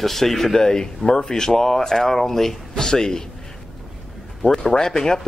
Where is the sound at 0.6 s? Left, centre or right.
Centre.